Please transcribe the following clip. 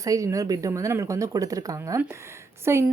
Side இன்னொரு bedroom வந்து நம்மளுக்கு வந்து கொடுத்துருக்காங்க. ஸோ இந்த